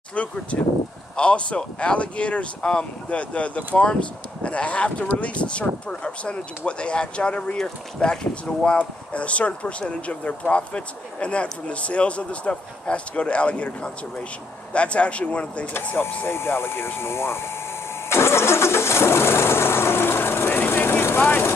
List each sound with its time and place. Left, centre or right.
0.1 s speech: left
16.3 s speech: left
18.1 s vehicle: left